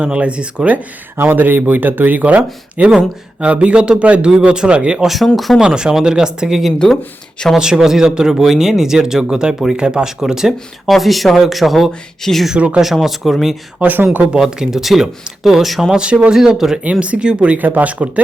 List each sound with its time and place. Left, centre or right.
0.0 s speech: right
1.2 s speech: right; by 4.8 s centre
5.0 s speech: centre
5.5 s speech: centre
12.5 s speech: right
12.8 s speech: centre
13.7 s speech: right
14.4 s speech: centre
16.0 s speech: right
16.4 s speech: centre
16.8 s speech: right
17.6 s speech: right